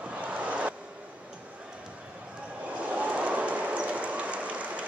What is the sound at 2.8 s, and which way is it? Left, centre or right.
Run, right.